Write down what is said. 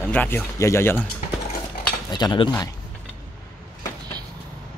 Em ráp vô, giờ giờ giờ lên để cho nó đứng lại.